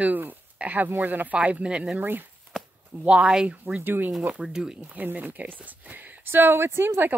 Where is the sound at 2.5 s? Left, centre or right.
Centre.